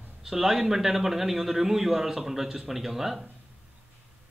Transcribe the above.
So login பண்ணிட்டு என்ன பண்ணுங்கள், நீங்கள் வந்து ரிமூவ் URLs அப்படின்றத சூஸ் பண்ணிக்கோங்க.